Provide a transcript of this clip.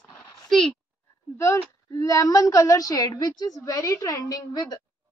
See the lemon color shade, which is very trending with.